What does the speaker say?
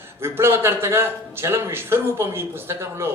విప్లవకర్తగా చలం విశ్వరూపం ఈ పుస్తకంలో.